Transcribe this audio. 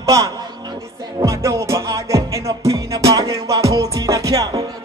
Bar. Mad over, or then end up in a bar, then walk out in a car.